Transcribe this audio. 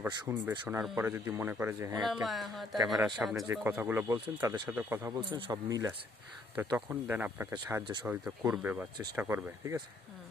শুনবে, শোনার পরে যদি মনে করে যে হ্যাঁ, ওনার মায়া হয়, তাহলে আমার সাহায্য ক্যামেরার সামনে যে করবে। কথাগুলো বলছেন তাদের সাথে কথা বলছেন সব মিল আছে, তো তখন দেন আপনাকে সাহায্য সহযোগিতা করবে বা চেষ্টা করবে, ঠিক আছে?